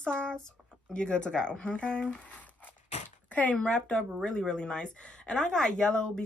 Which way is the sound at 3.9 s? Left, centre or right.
Centre.